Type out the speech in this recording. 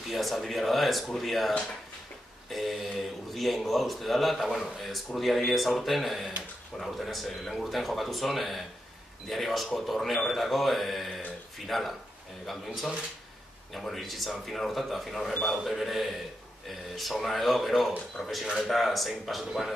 Zaldibiarra da, Ezkurdia Urdiaingoa uste dala, eta bueno, Ezkurdia adibidez aurten, bueno, aurten ez, lehen urten jokatu zon Diario Vasco torneo horretako finala galdu intzon. Baina, bueno, iritsi zan final hortan, eta final horrek badute bere sona edo, gero profesionaleta zein pasatuko.